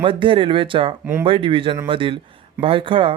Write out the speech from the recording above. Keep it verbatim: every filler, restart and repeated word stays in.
मध्य रेल्वेच्या मुंबई डिव्हिजनमधील भायखळा.